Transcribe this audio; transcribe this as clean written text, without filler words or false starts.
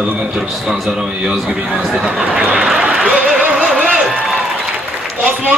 Bugun Turkiston saroyi yozgi binosida. Osmon.